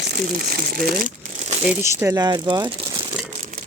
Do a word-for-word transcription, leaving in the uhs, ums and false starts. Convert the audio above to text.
Göstereyim sizlere. Erişteler var.